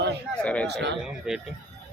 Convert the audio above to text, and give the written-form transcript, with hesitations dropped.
సరే అయితే అడుగుదాం రేటు.